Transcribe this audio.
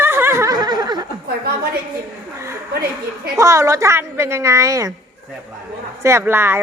ข่อยว่าไม่ได้กิน ไม่ได้กินแค่ พ่อรสชาติเป็นยังไง แซ่บหลาย แซ่บหลาย